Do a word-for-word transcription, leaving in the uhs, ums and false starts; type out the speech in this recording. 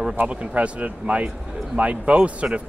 A Republican president might might both sort of